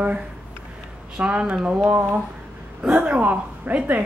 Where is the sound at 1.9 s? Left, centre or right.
Right.